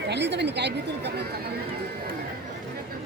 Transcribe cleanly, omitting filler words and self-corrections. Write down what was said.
চালিয়ে দেবেন গায়ে ভিতরে।